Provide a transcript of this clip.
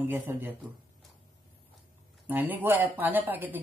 Geser dia tuh. Nah ini gue EPA-nya pakai.